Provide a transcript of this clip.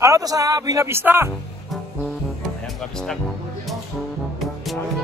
Ano to sa Buena Vista? Ayan mga bisdak.